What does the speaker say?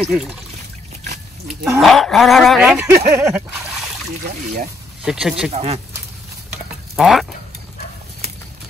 Đó, đó, đó, đó. Gì vậy? Xịt xịt xịt. Đó.